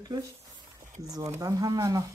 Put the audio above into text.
So, und dann haben wir noch